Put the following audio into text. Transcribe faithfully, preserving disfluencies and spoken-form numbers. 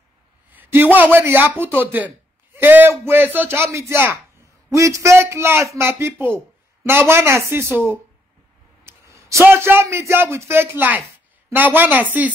The one when it happen to them. Hey, way social media with fake life, my people. Now one and six oh. Social media with fake life. Now one and six.